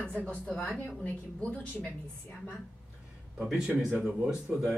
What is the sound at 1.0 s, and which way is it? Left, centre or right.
Speech, left.